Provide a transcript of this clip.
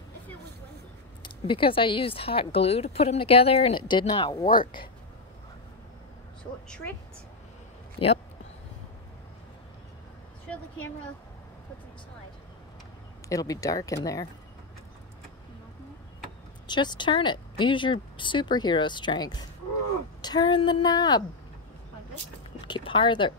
If it was windy. Because I used hot glue to put them together and it did not work. So it tricked? Yep. Show the camera what's inside. It'll be dark in there. Can you open it? Just turn it. Use your superhero strength. Turn the knob. Like this? Keep farther.